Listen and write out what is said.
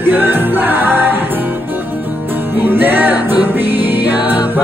Could fly, we'll never be apart.